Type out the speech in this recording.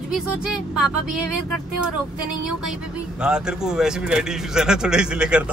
भी सोचे पापा बिहेवियर करते हो, रोकते नहीं हो कहीं पे भी। हाँ तेरे को वैसे भी डैडी इश्यूज है ना थोड़े, इसलिए करता।